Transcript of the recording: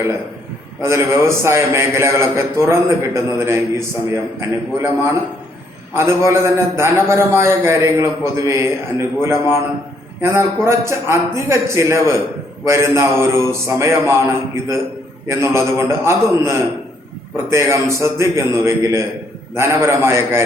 അതിൽ വ്യവസായ മേഖലകളൊക്കെ തുറന്നു കിട്ടുന്നതിന് ഈ സമയം അനുകൂലമാണ്. അതുപോലെ തന്നെ ധനപരമായ കാര്യങ്ങളും പൊതുവെ അനുകൂലമാണ്. എന്നാൽ കുറച്ച് അധിക ചിലവ് വരുന്ന ഒരു സമയമാണ് ഇത് എന്നുള്ളത് കൊണ്ട് അതൊന്ന് പ്രത്യേകം ശ്രദ്ധിക്കുന്നുവെങ്കിൽ ധനപരമായ